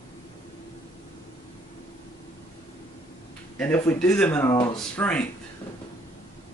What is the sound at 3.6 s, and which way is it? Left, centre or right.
Speech, centre.